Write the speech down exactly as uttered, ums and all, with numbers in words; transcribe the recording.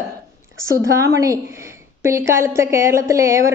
സുധാമണി പിൽക്കാലത്ത് കേരളത്തിലെ ഏവരുടെ.